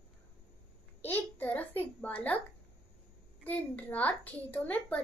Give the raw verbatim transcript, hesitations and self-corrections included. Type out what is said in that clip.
एक तरफ एक बालक दिन रात खेतों में।